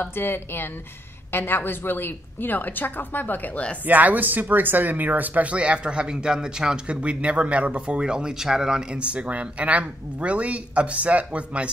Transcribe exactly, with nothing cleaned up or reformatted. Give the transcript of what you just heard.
It, and and that was really, you know, a check off my bucket list. Yeah, I was super excited to meet her, especially after having done the challenge, because we'd never met her before. We'd only chatted on Instagram. And I'm really upset with myself.